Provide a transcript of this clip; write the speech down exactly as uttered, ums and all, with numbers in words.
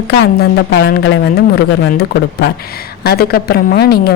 அந்தந்த பலன்களை வந்து முருகர் வந்து கொடுப்பார். அதுக்கப்புறமா நீங்கள்.